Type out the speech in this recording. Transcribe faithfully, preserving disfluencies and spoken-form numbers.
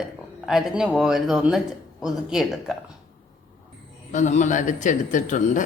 അരഞ്ഞു പോകരുത്, ഒന്ന് ഒതുക്കിയെടുക്കാം. അപ്പോൾ നമ്മൾ അരച്ചെടുത്തിട്ടുണ്ട്.